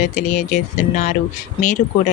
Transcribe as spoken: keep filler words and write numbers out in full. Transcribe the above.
తెలియజేస్తున్నారు. మీరు కూడా.